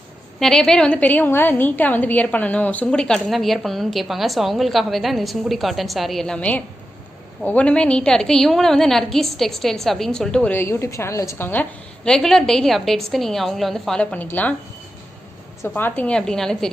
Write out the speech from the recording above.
நிறைய பேர் வந்து பெரியவங்க நீட்டாக வந்து வியர் பண்ணணும், சுங்குடி காட்டன் தான் வியர் பண்ணணும்னு கேட்பாங்க. ஸோ அவங்களுக்காகவே தான் இந்த சுங்குடி காட்டன் சாரீ எல்லாமே ஒவ்வொன்றுமே நீட்டாக இருக்குது. இவங்களும் வந்து நர்கீஸ் டெக்ஸ்டைல்ஸ் அப்படின்னு சொல்லிட்டு ஒரு யூடியூப் சேனல் வச்சுருக்காங்க. ரெகுலர் டெய்லி அப்டேட்ஸ்க்கு நீங்கள் அவங்கள வந்து ஃபாலோ பண்ணிக்கலாம். ஸோ பார்த்தீங்க அப்படின்னாலே தெரியும்.